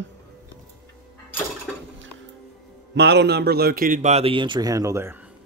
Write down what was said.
Model number located by the entry handle there.